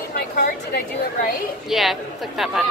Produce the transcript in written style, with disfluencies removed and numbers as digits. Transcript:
My card, did I do it right? Yeah, click that button.